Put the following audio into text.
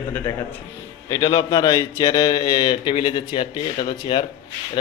আপনাদের দেখাচ্ছি। এটা হলো আপনার ওই চেয়ারের টেবিলে যে চেয়ারটি, এটা হলো চেয়ার। এটা।